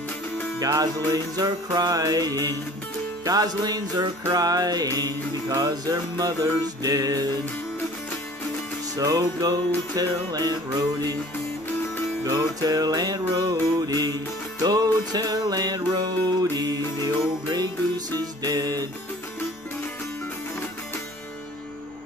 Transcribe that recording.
Goslings are crying, goslings are crying because their mother's dead. So go tell Aunt Rhody, go tell Aunt Rhody, go tell Aunt Rhody, the old gray goose is dead.